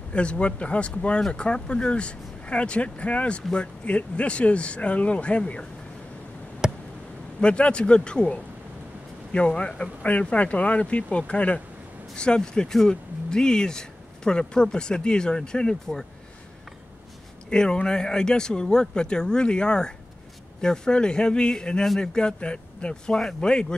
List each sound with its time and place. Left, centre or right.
0.1 s speech: centre
6.6 s a sound: centre
7.3 s speech: centre
17.5 s speech: centre